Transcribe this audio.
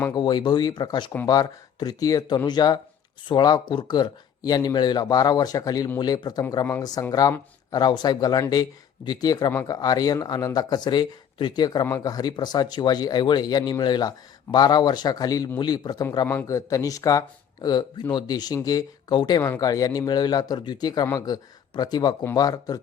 वैभवी प्रकाश कुंभार, तृतीय तनुजा सोळा कुरकर यांनी मिळविला. 12 वर्षाखालील मुले प्रथम क्रमांक संग्राम रावसाहेब गलांडे, द्वितीय क्रमांक आर्यन आनंदा कचरे, तृतीय क्रमांक हरिप्रसाद शिवाजी ऐवळे यांनी मिळविला. 12 वर्षाखालील मुली प्रथम क्रमांक तनिष्का विनोद देशिंगे, कवठे महांकाळ यांनी मिळविला, तर द्वितीय क्रमांक प्रतिभा कुंभार, तर.